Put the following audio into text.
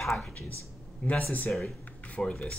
Packages necessary for this.